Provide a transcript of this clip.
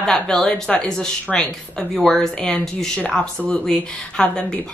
That village, that is a strength of yours, and you should absolutely have them be